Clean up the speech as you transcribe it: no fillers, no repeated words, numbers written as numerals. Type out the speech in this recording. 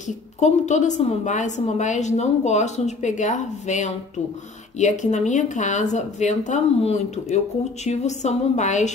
Que como toda samambaia, samambaias não gostam de pegar vento. E aqui na minha casa venta muito. Eu cultivo samambaias.